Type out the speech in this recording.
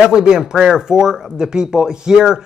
Definitely be in prayer for the people here.